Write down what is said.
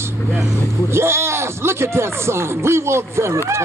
Yes, look at that sign. We want Veritas.